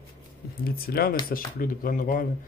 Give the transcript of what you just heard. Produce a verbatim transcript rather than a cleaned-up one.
відселялися, щоб люди планували.